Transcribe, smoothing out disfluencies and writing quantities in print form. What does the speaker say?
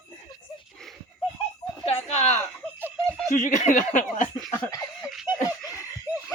કાકા, શું શું કાકા?